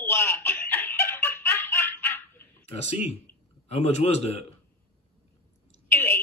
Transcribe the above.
I see. How much was that? 280.